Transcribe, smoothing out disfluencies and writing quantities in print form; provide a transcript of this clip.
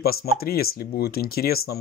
Посмотри, если будет интересно.